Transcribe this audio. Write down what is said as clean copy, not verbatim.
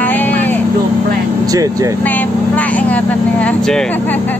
Dompleng. J, J. Nemplek ngoten ya. J.